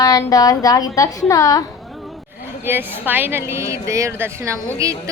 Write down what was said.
And ಇದಾಗಿದ ತಕ್ಷಣ, S, finally ದೇವ್ರ ದರ್ಶನ ಮುಗೀತು.